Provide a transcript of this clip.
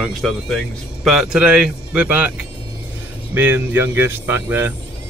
Amongst other things. But today we're back, me and youngest back there.